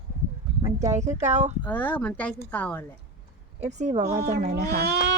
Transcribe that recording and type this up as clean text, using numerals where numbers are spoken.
มั่นใจคือเก่า เออ มั่นใจคือเก่าหั่นแหละ FC บอกว่าจังไหนนะคะ